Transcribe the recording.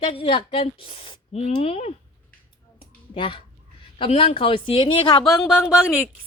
จักเอือกกัน เดี๋ยว กำลังเข้าสีนี่ค่ะ เบิ้งเบิ้งเบิ้งนี่